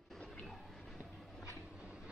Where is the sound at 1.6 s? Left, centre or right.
Centre.